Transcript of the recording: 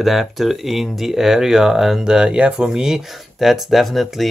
adapter in the area. And yeah, for me, that's definitely